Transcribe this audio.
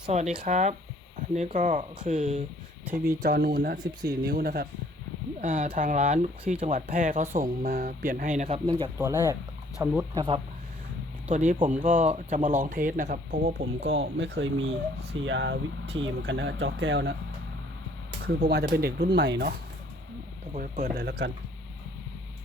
สวัสดีครับ อันนี้ก็คือทีวีจอนูนนะ 14 นิ้วนะครับ ทางร้านที่จังหวัดแพร่เขาส่งมาเปลี่ยนให้นะครับ เนื่องจากตัวแรกชำรุดนะครับ ตัวนี้ผมก็จะมาลอง test นะครับ เพราะว่าผมก็ไม่เคยมี CRT เหมือนกันนะจอแก้วนะ คือผมอาจจะเป็นเด็กรุ่นใหม่เนาะ แต่ผมจะเปิดเลยแล้วกัน